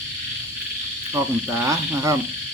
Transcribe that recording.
ออกต๋านะครับ